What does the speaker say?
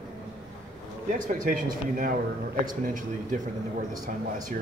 The expectations for you now are exponentially different than they were this time last year.